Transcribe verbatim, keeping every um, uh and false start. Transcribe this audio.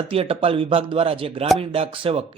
ભારતીય ટપાલ વિભાગ દ્વારા જે ગ્રામીણ ડાક સેવક.